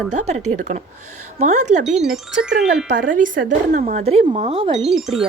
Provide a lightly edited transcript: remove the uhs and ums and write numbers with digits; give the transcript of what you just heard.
பரட்டி எடுக்கணும். வானத்தில் அப்படியே நட்சத்திரங்கள் பரவி செதறின மாதிரி மாவள்ளி இப்படி.